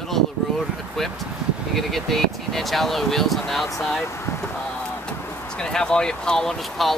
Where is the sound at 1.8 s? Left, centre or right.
Centre.